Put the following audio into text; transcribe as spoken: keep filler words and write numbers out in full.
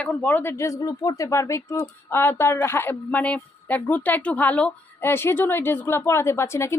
এখন বড়দের ড্রেসগুলো পরতে পারবে একটু, তার মানে তার গ্রোথটা একটু ভালো, সেজন্য এই ড্রেসগুলো পরাতে পারছি না। কিন্তু।